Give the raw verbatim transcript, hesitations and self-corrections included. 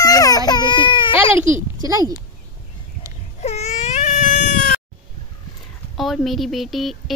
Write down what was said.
ये हमारी बेटी, ए लड़की चिल्लाएगी। और मेरी बेटी।